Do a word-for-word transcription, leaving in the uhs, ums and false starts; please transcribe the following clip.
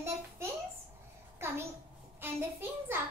The fins coming and the fins are.